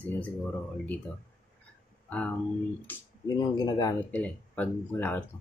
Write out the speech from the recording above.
Yun siguro or dito. Yun yung ginagamit nila eh, pag wala ito.